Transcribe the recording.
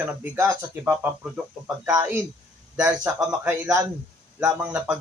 Ng bigas at iba pang produktong pagkain dahil sa kamakailan lamang na.